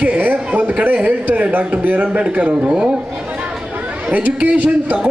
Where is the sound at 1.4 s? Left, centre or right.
Right.